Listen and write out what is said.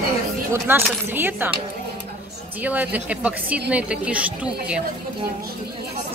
Вот наша Света делает эпоксидные такие штуки.